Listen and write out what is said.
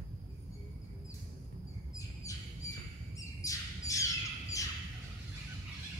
(no speech)